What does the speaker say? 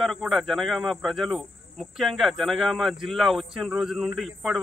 కూడా జనగామ ప్రజలు, ముఖ్యంగా జనగామ జిల్లా వచ్చిన రోజు నుండి ఇప్పటి